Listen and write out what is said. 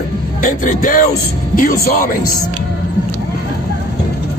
Entre Deus e os homens.